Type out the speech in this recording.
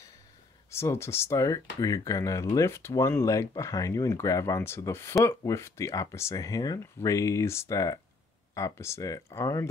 So to start, we're gonna lift one leg behind you and grab onto the foot with the opposite hand. Raise that opposite arm.